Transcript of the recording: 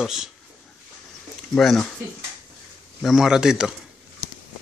Bueno, vemos un ratito.